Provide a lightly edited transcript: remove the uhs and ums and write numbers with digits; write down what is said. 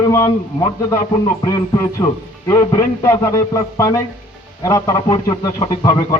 পরিমাণ মর্যাদাপূর্ণ ব্রেন পেয়েছো, এই ব্রেনটা যারা A+ পায় নাই, এরা তারা পরিচর্যা সঠিকভাবে করে।